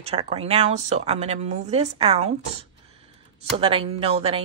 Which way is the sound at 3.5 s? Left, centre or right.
Right.